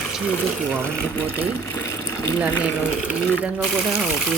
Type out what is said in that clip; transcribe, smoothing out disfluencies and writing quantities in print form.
చేదుకు అవన్నీ పోతాయి. ఇలా నేను ఈ విధంగా కూడా.